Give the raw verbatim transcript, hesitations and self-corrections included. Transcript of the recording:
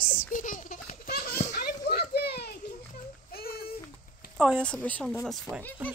Ale Władek! O, ja sobie siądę na swoim.